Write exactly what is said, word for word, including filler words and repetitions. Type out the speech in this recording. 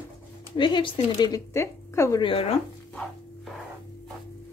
Ve hepsini birlikte kavuruyorum.